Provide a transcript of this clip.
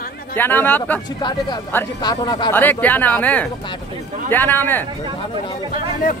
क्या नाम है आपका? अरे क्या नाम है, क्या नाम है?